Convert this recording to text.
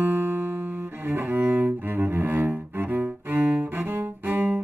(no speech)